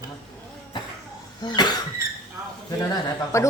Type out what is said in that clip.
เชิญได้ไหน ปลาดุ